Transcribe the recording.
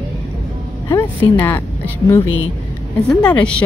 I haven't seen that movie. Isn't that a show?